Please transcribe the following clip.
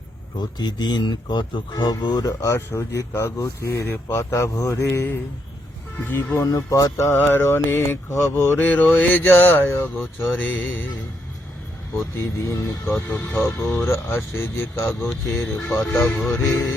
প্রতিদিন কত খবর আসো যে কাগজের পাতা ভরে, জীবন পাতার অনেক খবরে রয়ে যায় অগোচরে। প্রতিদিন কত খবর আসে যে কাগজের পাতা ভরে।